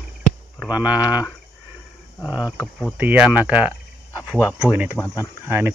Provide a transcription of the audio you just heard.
Berwarna keputihan agak abu-abu ini teman-teman. Nah, ini.